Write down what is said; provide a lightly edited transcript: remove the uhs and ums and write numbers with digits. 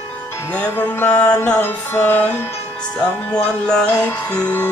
Never mind, I'll find someone like you.